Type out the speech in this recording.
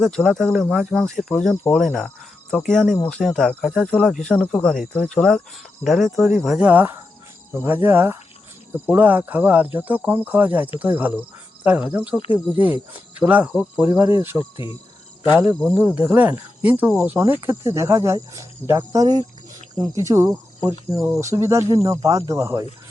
ছোলা থাকলে মাছ মাংসের প্রয়োজন পড়ে না, ত্বকে আনে মসৃণতা। কাঁচা ছোলা ভীষণ উপকারী, তবে ছোলার ডালের তৈরি ভাজা ভাজা পোড়া খাবার যত কম খাওয়া যায় ততই ভালো। তাই হজম শক্তি বুঝে ছোলা হোক পরিবারের শক্তি। তাহলে বন্ধু দেখলেন, কিন্তু অনেক ক্ষেত্রে দেখা যায় ডাক্তারের কিছু অসুবিধার জন্য বাদ দেওয়া হয়।